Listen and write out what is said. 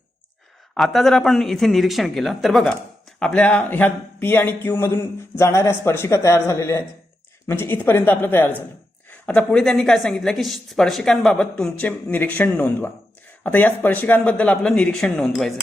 आता जर आपण इथे निरीक्षण केलं तर बघा, आपल्या ह्या पी आणि क्यूमधून जाणाऱ्या स्पर्शिका तयार झालेल्या आहेत, म्हणजे इथपर्यंत आपलं तयार झालं. आता पुढे त्यांनी काय सांगितलं की स्पर्शिकांबाबत तुमचे निरीक्षण नोंदवा. आता या स्पर्शिकांबद्दल आपलं निरीक्षण नोंदवायचं.